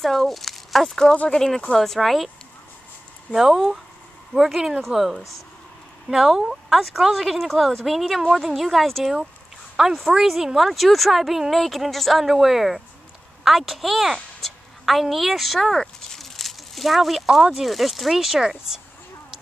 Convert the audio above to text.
So, us girls are getting the clothes, right? No, we're getting the clothes. No, us girls are getting the clothes. We need it more than you guys do. I'm freezing. Why don't you try being naked in just underwear? I can't. I need a shirt. Yeah, we all do. There's 3 shirts.